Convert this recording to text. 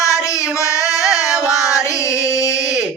वारी वारी.